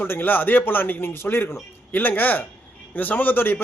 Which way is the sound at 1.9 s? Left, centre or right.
Left.